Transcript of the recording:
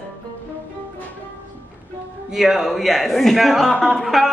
Yo, yes. No.